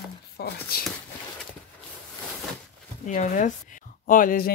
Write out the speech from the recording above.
Forte. E olha, gente.